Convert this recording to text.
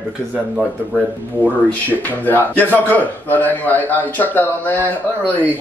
Because then like the red watery shit comes out. Yeah, it's not good. But anyway, you chuck that on there. I don't really